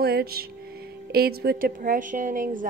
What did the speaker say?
Which aids with depression, anxiety.